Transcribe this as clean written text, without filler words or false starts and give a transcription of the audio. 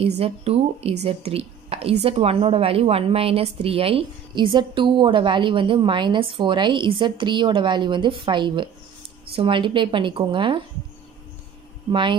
Z2, Z3. Z1ஓட value 1 minus 3i, Z2ஓட value வந்து -4i, Z3ஓட value வந்து 5. So multiply பண்ணிக்கோங்க.